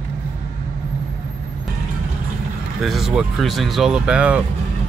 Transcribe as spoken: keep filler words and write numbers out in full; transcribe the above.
This is what cruising's all about.